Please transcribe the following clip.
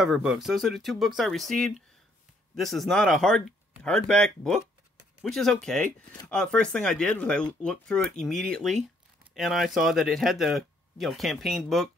Books. Those are the two books I received. This is not a hardback book, which is okay. First thing I did was I looked through it immediately, and I saw that it had the campaign book.